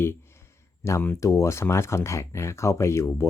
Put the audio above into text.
นำตัว Smart Contract นะเข้าไปอยู่บ